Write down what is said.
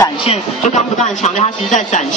展现，就刚不断的强调，它其实在展。